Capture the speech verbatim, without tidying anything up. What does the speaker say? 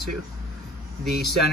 The center.